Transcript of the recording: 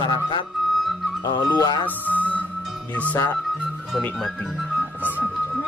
Masyarakat luas bisa menikmatinya.